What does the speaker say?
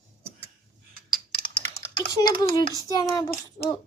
İçinde buz yok. İsteyenler buz.